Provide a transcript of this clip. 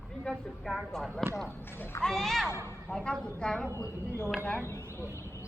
วิ่งเข้าจุดกลางก่อนแล้วก็ ไปแล้ว ไปเข้าจุดกลางแล้วคุณถึงจะโยนนะ